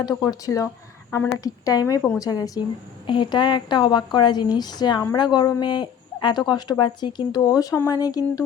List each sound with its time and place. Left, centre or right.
0.0 s a woman's voice: centre